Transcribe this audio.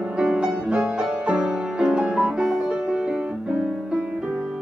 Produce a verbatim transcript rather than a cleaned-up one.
(no speech)